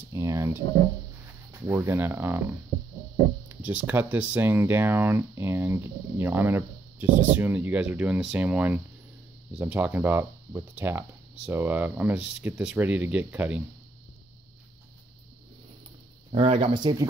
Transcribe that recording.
And we're gonna just cut this thing down, and you know, I'm gonna just assume that you guys are doing the same one as I'm talking about with the tap. So I'm gonna just get this ready to get cutting. All right, I got my safety